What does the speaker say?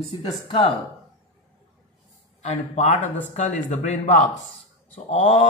You see the skull, and part of the skull is the brain box. So all